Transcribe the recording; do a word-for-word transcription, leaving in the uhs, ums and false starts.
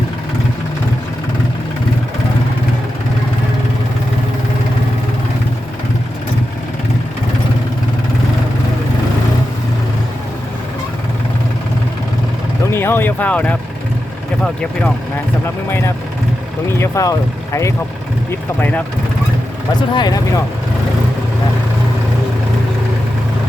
ตรงนี้เฮาอย่าเฝ้านะครับ อย่าเฝ้าเก็บพี่น้องนะสำหรับมือใหม่นะครับ ตรงนี้อย่าเฝ้าไถเขาปิดเข้าไปนะครับ บัดสุดท้ายนะพี่น้อง นะ